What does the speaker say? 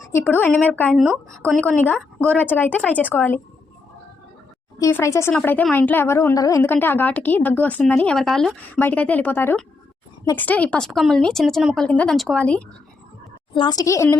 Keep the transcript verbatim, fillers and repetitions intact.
ఇప్పుడు ఎండుమిరపకాయలను కొన్ని కొన్నిగా గోరువెచ్చగా అయితే ఫ్రై చేసుకోవాలి. ఇవి ఫ్రై చేస్తున్నప్పుడైతే మా ఇంట్లో ఎవరు ఉండరు, ఎందుకంటే ఆ ఘాటుకి దగ్గు వస్తుందని ఎవరి కాళ్ళు బయటకైతే వెళ్ళిపోతారు. నెక్స్ట్ ఈ పసుపు కమ్ముల్ని చిన్న చిన్న ముక్కల కింద దంచుకోవాలి. లాస్ట్కి ఎండు.